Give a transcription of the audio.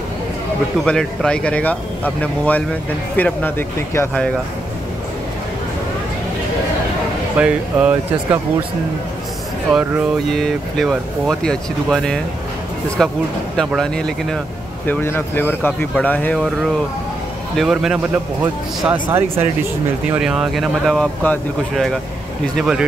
बिट्टू पहले ट्राई करेगा अपने मोबाइल में, then फिर अपना देखते हैं क्या खाएगा। भाई चस्का फूड्स और ये फ्लेवर बहुत ही अच्छी दुकानें हैं। चस्का फूड इतना बड़ा नहीं है, लेकिन फ्लेवर जो है ना, फ्लेवर काफ़ी बड़ा है और फ्लेवर में ना मतलब बहुत सारी सारी डिशेज मिलती हैं और यहाँ के ना मतलब आपका दिल खुश रहेगा। रीजनेबल।